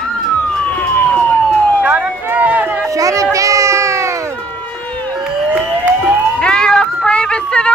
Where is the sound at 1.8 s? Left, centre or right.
Right.